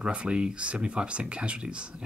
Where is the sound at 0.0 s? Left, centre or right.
Right.